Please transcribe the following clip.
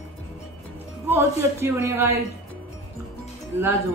बहुत ही अच्छी बनी है गाइस, लाजवाब।